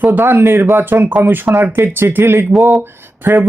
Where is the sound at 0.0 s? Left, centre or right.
Right.